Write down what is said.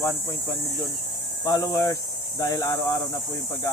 1.1 million followers dahil araw-araw na po yung pag